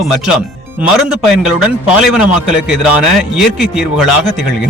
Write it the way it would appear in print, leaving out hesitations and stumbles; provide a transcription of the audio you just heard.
மற்றும் மருந்து பயன்களுடன் பாலைவனமாக்கலுக்கு எதிரான இயற்கை தீர்வுகளாக திகழ்கின்றன.